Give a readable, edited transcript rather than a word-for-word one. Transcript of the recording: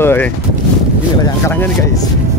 Ini yang kalahnya nih guys.